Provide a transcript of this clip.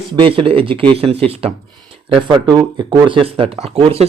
Based education system refer to courses that ఆ courses.